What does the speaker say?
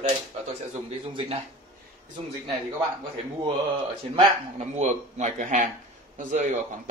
Đây, và tôi sẽ dùng cái dung dịch này. Cái dung dịch này thì các bạn có thể mua ở trên mạng hoặc là mua ở ngoài cửa hàng. Nó rơi vào khoảng